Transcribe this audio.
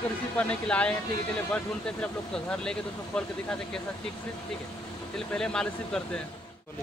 Receive करने के लिए आए हैं, ठीक है। चलिए बस ढूंढते हैं, फिर आप लोग घर लेके दोस्तों खोल के दिखाते हैं कैसा चिक्स है, ठीक है। चलिए पहले माल रिसीव करते हैं।